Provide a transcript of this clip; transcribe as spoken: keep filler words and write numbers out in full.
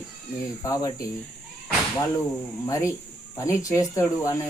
కాబట్టి వాళ్ళు మరి పని చేస్తాడు అనే.